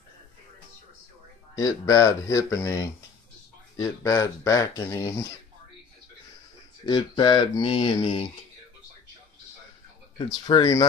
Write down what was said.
It bad hippening. It bad backening. It bad kneeing. It's pretty nice.